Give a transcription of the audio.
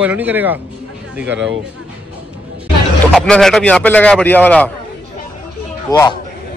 नहीं करेगा, नहीं कर रहा वो। तो अपना सेटअप यहाँ पे लगा है बढ़िया वाला, वाह।